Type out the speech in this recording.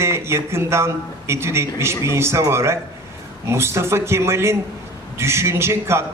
Yakından etüt etmiş bir insan olarak Mustafa Kemal'in düşünce.